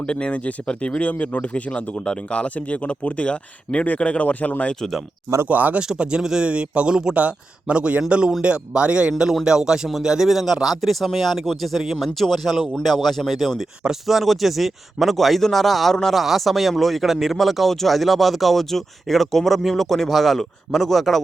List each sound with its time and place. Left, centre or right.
0.0 s speech: left
5.5 s speech: right
6.0 s speech: right
7.1 s speech: right; by 13.5 s centre
14.1 s speech: centre